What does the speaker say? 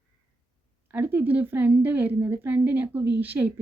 അടുത്ത ഇതിൽ ഫ്രണ്ട് വരുന്നത് front neck V shape.